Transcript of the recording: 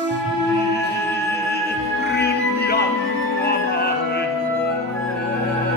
Sì, rimpianto amaro e.